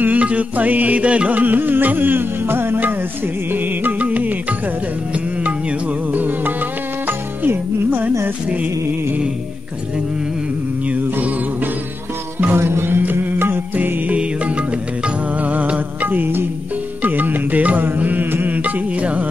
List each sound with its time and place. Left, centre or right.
0.0 s music: right
6.1 s music: right
10.9 s music: right
12.5 s music: right